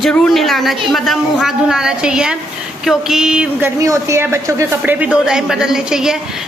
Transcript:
ज़रूर नहलाना, मतलब मुँह हाथ धुलाना चाहिए, क्योंकि गर्मी होती है, बच्चों के कपड़े भी 2 टाइम बदलने चाहिए।